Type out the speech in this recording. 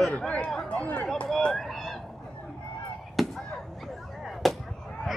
Better.